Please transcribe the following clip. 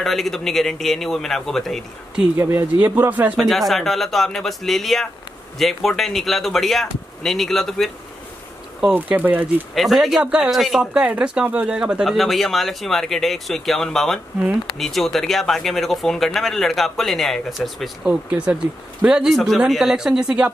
वाले की तो अपनी गारंटी है नहीं, वो मैंने आपको बता ही दिया। ठीक है भैया जी, ये पूरा फ्रेश में 50-60 वाला तो आपने बस ले लिया, जैकपॉट है, निकला तो बढ़िया, नहीं निकला तो फिर। ओके भैया जी। भैया जी आपका शॉप का एड्रेस कहाँ पे हो जाएगा बता दीजिए। अपना भैया महालक्ष्मी मार्केट है, 151-52, नीचे उतर के आप आके मेरे को फोन करना, मेरा लड़का आपको लेने आएगा sir specially. Okay sir जी। भैया जी दुल्हन कलेक्शन जैसे कि आप